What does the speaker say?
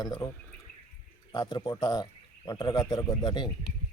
అందరూ రాత్రిపూట ఒంటరిగా తిరగొద్దని.